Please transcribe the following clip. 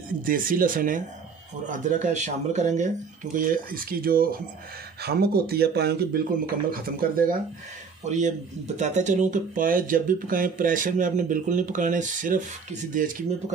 देसी लहसुन है और अदरक है, शामिल करेंगे क्योंकि ये इसकी जो हमक होती है पायों की बिल्कुल मुकम्मल ख़त्म कर देगा। और ये बताता चलूँ कि पाए जब भी पकाएं प्रेशर में आपने बिल्कुल नहीं पकाने, सिर्फ किसी देगची में पकाएं।